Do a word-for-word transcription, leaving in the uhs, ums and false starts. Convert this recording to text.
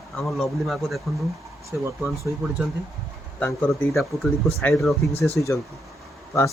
ଆମ ଲଭଲି ମାକୁ ଦେଖନ୍ତୁ, ସେ ବର୍ତ୍ତମାନ ଶୋଇପଡ଼ିଛନ୍ତି। ତାଙ୍କର ଦୁଇଟା ପୁତଳିକୁ ସାଇଡ଼୍ ରଖିକି ସେ ଶୋଇଛନ୍ତି। ତ।